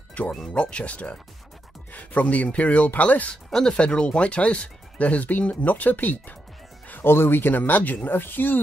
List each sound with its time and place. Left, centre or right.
0.2 s speech: left
3.4 s speech: centre; by 8.5 s left